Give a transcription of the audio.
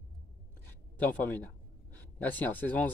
Então, família, é assim, ó, vocês vão